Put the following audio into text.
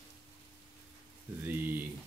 The